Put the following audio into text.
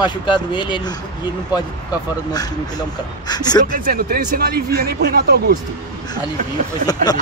Machucado ele, ele não pode ficar fora do nosso time, porque ele é um craque. Então quer dizer, no treino você não alivia nem pro Renato Augusto. Alivio, foi sem querer.